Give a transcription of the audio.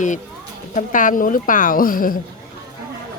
ทำตามหนูหรือเปล่า